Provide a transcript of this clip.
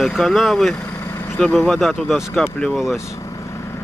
Канавы, чтобы вода туда скапливалась.